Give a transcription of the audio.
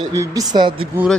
Bir saatlik uğraş.